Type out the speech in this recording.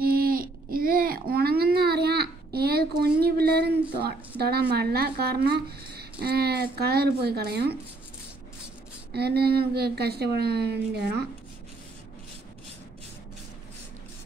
ഇത് ഉണങ്ങുന്ന അറിയാം, ഏത് കുഞ്ഞു പിള്ളേരും തൊടാൻ പാടില്ല, കാരണം കളർ പോയി കളയും. അതുകൊണ്ട് നിങ്ങൾക്ക് കഷ്ടപ്പെടേണ്ടി വരും.